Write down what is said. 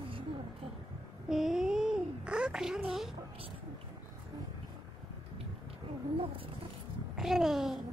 아, 그러네. 못 먹었어. 그러네.